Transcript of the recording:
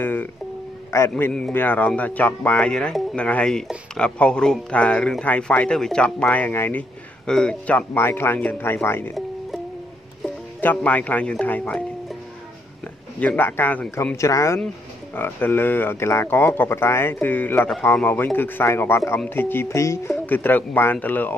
Admin មានអារម្មណ៍ថាចត់បាយទៀតហើយហ្នឹងហើយផុសរូបថារឿងថៃហ្វៃទៅវាចត់បាយថ្ងៃនេះគឺចត់បាយខ្លាំងជាងថៃហ្វៃទៀតចត់បាយខ្លាំងជាងថៃហ្វៃទៀតយើងដាក់ការសង្ឃឹមច្រើនទៅលើកីឡាករក៏ប៉ុន្តែគឺលទ្ធផលមកវិញគឺខ្សែក្រវ៉ាត់ MTGP គឺត្រូវបានទៅលើ។